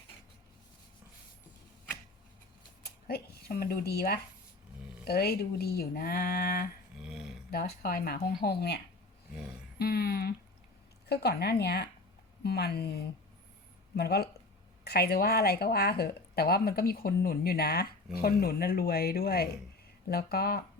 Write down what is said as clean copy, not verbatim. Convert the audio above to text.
เฮ้ยมันดูดีวะ เอ้ย ดูดีอยู่นะ ดอชคอยหมาฮงฮงเนี่ย คือก่อนหน้าเนี้ย มันก็ใครจะว่าอะไรก็ว่าเหอะ แต่ว่ามันก็มีคนหนุนอยู่นะ คนหนุนน่ะรวยด้วย แล้วก็